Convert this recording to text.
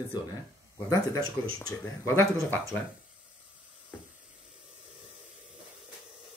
Attenzione, eh. Guardate adesso cosa succede, eh. Guardate cosa faccio, eh.